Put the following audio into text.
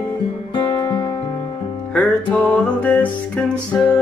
Her total disconcert.